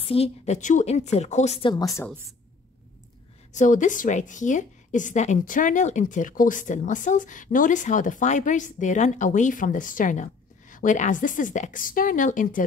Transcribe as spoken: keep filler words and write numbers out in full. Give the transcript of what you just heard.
See the two intercostal muscles. So this right here is the internal intercostal muscles. Notice how the fibers, they run away from the sternum, whereas this is the external inter.